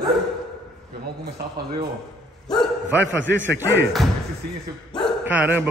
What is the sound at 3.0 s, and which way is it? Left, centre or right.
Speech, right.